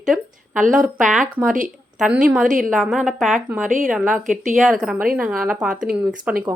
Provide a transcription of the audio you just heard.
நல்லா ஒரு பேக் மாதிரி, தண்ணி மாதிரி இல்லாமல் நல்லா பேக் மாதிரி நல்லா கெட்டியாக இருக்கிற மாதிரி நாங்கள் நல்லா பார்த்து நீங்கள் மிக்ஸ் பண்ணிக்கோங்க.